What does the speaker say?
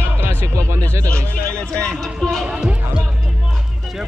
खतरा सेकुवा बन्दैछ है त गाइस। अहिले चाहिँ।